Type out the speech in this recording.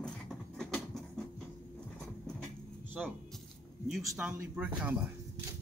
So, new Stanley brick hammer.